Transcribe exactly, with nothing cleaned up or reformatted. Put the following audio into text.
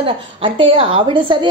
అంటే ఆవిడ సరే.